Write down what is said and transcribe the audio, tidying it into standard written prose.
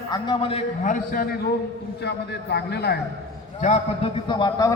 अंगामध्ये एक हर्ष आणि रोम तुमच्यामध्ये जागलेला आहे. ज्या पद्धतीचं वातावरण.